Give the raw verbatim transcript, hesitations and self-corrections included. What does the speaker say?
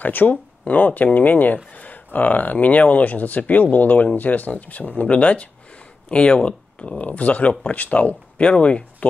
Хочу, но, тем не менее, меня он очень зацепил, было довольно интересно за этим всем наблюдать. И я вот взахлеб прочитал первый том.